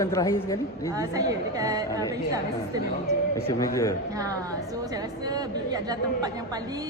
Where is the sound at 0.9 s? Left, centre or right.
Centre.